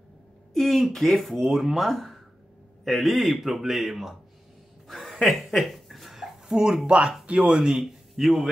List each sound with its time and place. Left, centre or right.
0.5 s speech: centre
4.8 s a sound: centre
6.5 s speech: centre
7.7 s speech: centre